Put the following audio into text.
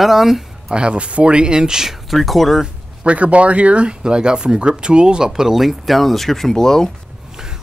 On. I have a 40-inch 3/4 breaker bar here that I got from GripTools. I'll put a link down in the description below.